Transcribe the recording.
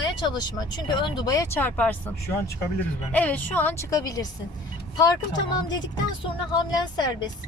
Çalışma. Çünkü ön dubaya çarparsın. Şu an çıkabiliriz bence. Evet, şu an çıkabilirsin. Parkım tamam dedikten sonra hamlen serbest.